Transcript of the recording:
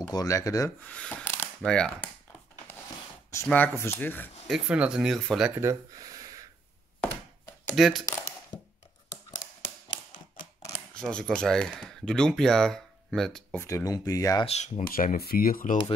Ook wel lekkerder. Maar ja, smaken voor zich. Ik vind dat in ieder geval lekkerder. Dit, zoals ik al zei, de lumpia met, of de lumpia's, want het zijn er 4 geloof